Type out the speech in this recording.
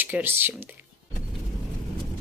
Çıkıyoruz şimdi.